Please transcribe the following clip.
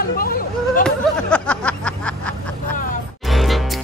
Bawa lu.